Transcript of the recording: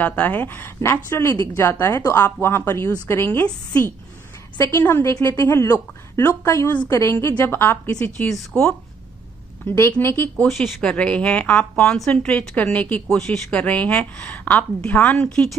जाता है, नेचुरली दिख जाता है, तो आप वहां पर यूज करेंगे सी। सेकंड हम देख लेते हैं लुक। लुक का यूज करेंगे जब आप किसी चीज को देखने की कोशिश कर रहे हैं, आप कॉन्सेंट्रेट करने की कोशिश कर रहे हैं, आप ध्यान खींचने।